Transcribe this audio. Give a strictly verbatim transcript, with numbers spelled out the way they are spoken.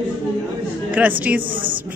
Krusty's.